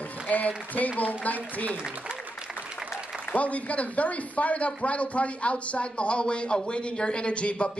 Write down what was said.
And table 19. Well, we've got a very fired up bridal party outside in the hallway awaiting your energy, but